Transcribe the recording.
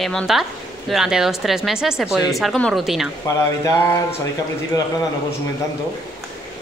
Montar durante 2-3 meses se puede usar como rutina. Para evitar, sabéis que al principio las plantas no consumen tanto.